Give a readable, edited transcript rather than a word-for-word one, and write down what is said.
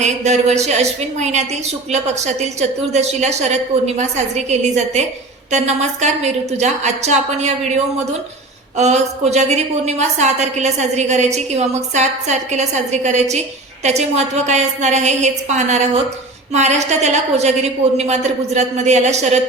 दरवर्षी अश्विन महिन्यातील शुक्ल पक्षातील चतुर्दशीला शरद पौर्णिमा साजरी केली जाते. तर नमस्कार, मी ऋतुजा. आजच्या आपण या व्हिडिओमधून कोजागिरी पौर्णिमा 6 तारखेला साजरी करायची किंवा मग 7 तारखेला साजरी करायची, त्याचे महत्त्व काय असणार आहे हेच पाहणार आहोत. महाराष्ट्रात याला कोजागिरी पौर्णिमा तर गुजरातमध्ये याला शरद.